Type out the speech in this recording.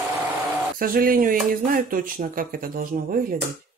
К сожалению, я не знаю точно, как это должно выглядеть.